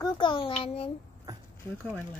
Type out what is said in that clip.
Google Lennon. Gluco and